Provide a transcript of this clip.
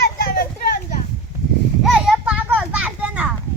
এই এ পাগল পারছে না।